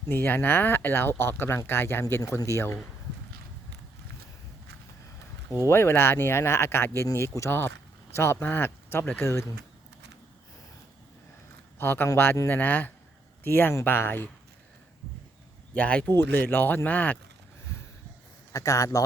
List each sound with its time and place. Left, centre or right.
0.1 s speech: left
5.5 s speech: left
11.8 s speech: left
15.7 s speech: centre
16.1 s speech: left
18.5 s a man's voice: left